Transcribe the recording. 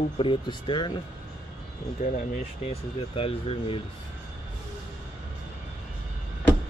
Preto externo, internamente tem esses detalhes vermelhos.